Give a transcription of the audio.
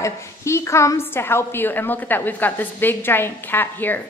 He comes to help you, and look at that, we've got this big giant cat here.